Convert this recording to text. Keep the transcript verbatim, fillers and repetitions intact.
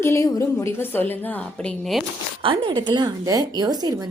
நீங்களே ஒரு முடிவை சொல்லுங்க அப்படின்னு அந்த இடத்துல அந்த யோசிர் வந்து.